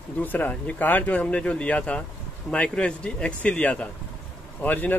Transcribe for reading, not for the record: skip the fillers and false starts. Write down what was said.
दूसरा, ये कार्ड जो हमने जो लिया था micro SD XC लिया था, ओरिजिनल।